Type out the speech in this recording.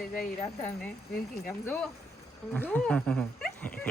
જઈ રાધાને મિલ્કિંગ આમ જુઓ, આમ જુઓ.